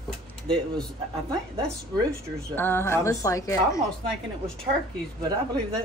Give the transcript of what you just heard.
It was, I think that's roosters. It looks like it. I almost thinking it was turkeys, but I believe that.